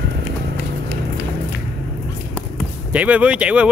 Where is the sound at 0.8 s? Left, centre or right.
Left.